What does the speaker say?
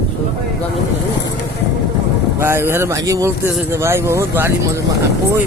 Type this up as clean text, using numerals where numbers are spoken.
ভাই, ওখানে মাগি বলতেছে যে ভাই বহুত ভারী মজা কই।